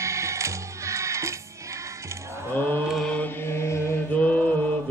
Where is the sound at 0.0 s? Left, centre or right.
Right.